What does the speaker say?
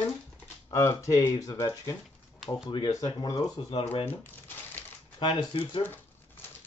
Of Toews Ovechkin. Hopefully we get a second one of those so it's not a random. Kind of suits her.